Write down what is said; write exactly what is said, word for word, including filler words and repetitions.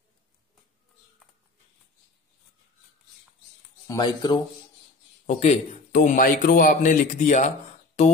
Micro. Okay, तो micro आपने लिख दिया। तो।